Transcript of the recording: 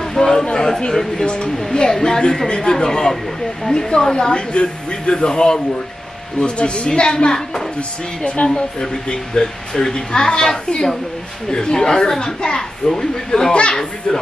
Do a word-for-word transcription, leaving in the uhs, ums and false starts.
I, I, No, because he didn't do everything is cool. anything. We did Yeah, y'all need to we did the relax. hard work. We told y'all to We did we did the hard work. It was to see through Stand back. to see through everything that everything could be fine. I asked you He's elderly. Yes, I to keep this one on heard you. task. Well, we, we did hard work. We did.